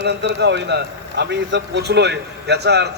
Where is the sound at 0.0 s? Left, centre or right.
Right.